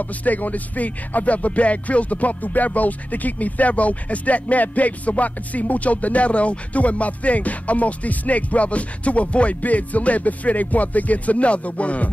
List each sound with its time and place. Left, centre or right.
0.0 s speech: left